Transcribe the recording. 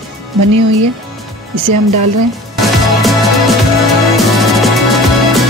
बनी हुई है, इसे हम डाल रहे हैं।